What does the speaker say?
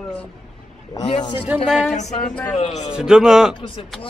C'est demain, c'est demain. C'est demain.